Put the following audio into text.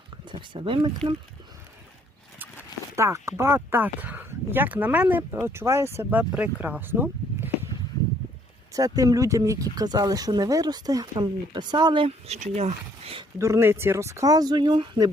Це все вимикнемо. Так, батат, як на мене, почуває себе прекрасно. Це тим людям, які казали, що не виросте, там мені писали, що я дурниці розказую, не.